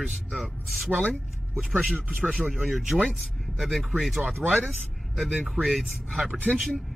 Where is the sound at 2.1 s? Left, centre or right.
Centre.